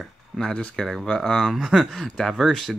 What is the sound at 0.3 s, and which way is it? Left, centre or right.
Speech, centre.